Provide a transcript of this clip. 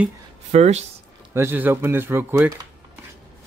First, let's just open this real quick.